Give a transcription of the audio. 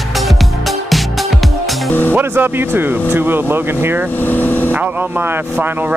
What is up, YouTube? Two-Wheeled Logan here, out on my final